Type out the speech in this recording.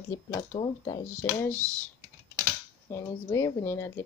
Les plateaux تاع الدجاج يعني زويونين هاد.